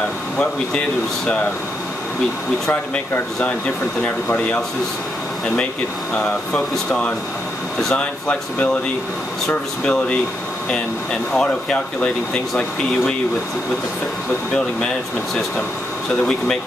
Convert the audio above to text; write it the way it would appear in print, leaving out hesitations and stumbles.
What we did was we tried to make our design different than everybody else's and make it focused on design flexibility, serviceability, and auto-calculating things like PUE with the building management system so that we can make